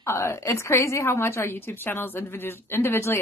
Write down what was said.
It's crazy how much our YouTube channels individually.